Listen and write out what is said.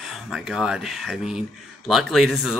Oh my god, I mean, luckily this is